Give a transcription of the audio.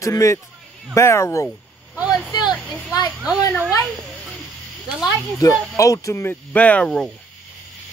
Ultimate barrel. Oh, it's like going away. The light and The ultimate barrel.